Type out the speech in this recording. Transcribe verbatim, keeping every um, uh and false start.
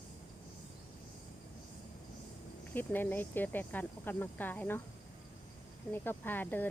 คลิปไหนๆเจอแต่การออกกำลังกายเนาะ อันนี้ก็พาเดิน